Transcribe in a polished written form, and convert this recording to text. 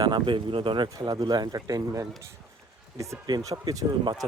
জানাবে, বিভিন্ন ধরনের খেলাধুলা, এন্টারটেইনমেন্ট, ডিসিপ্লিন সব কিছু বাচ্চা।